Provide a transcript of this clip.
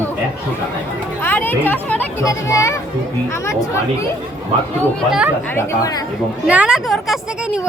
100 টাকায়। আর এই চশমাটা কিনে দেবে আমার টুপি ও ছোট্টি মানি মাত্র 50 টাকা এবং না না, তোর কাছ থেকে নিব।